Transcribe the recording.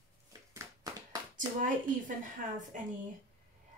Do I even have any?